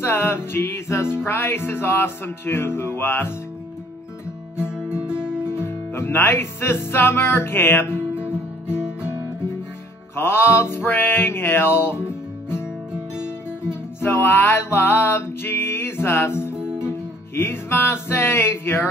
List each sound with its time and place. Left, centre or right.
0.0 s music: left
4.6 s music: centre
5.7 s music: left
10.1 s music: left
14.0 s music: left